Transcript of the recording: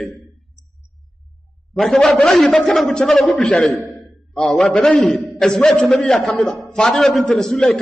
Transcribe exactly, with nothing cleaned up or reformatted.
Marka waa badan yihiin dadka nabigu jannada ugu bishaareeyey, waa badan yihiin. Aswaaju nabiyaa ka mid a, Faatima binti Rasuulillahi.